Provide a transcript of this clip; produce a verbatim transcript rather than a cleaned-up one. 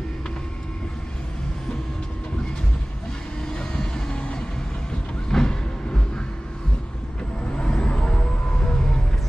(no speech)